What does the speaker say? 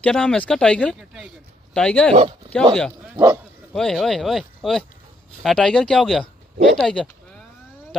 क्या नाम है इसका? टाइगर। टाइगर क्या हो गया? ओए ओए ओए ओए, हाँ टाइगर क्या हो गया? ए टाइगर।